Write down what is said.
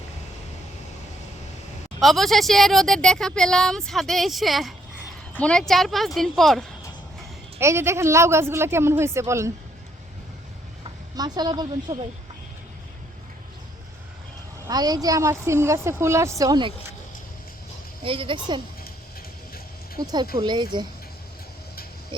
অবশেষে রোদের দেখা পেলাম ছাদে এসে, মনে হয় 4-5 দিন পর। এই যে দেখেন লাউ গাছগুলো কেমন হয়েছে বলেন, মাশাআল্লাহ বলবেন সবাই। আর এই যে আমার সিম গাছে ফুল আসছে অনেক, এই যে দেখছেন কোথায় ফুল, এই যে।